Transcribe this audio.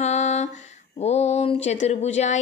ఓం చతుర్భుజాయ.